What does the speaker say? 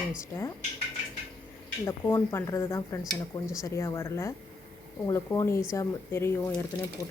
வச்சிட்டேன். இந்த கோன் பண்ணுறது தான் ஃப்ரெண்ட்ஸ் எனக்கு கொஞ்சம் சரியாக வரல. உங்களுக்கு கோன் ஈஸியாக தெரியும், ஏற்கனவே.